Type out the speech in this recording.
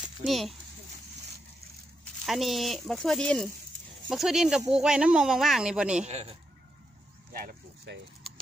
นี่ อันนี้บักถั่วดิน บักถั่วดินก็ปลูกไว้นำหม่องว่างๆ นี่บ่นี่ เออ ยายแล้วปลูกใส่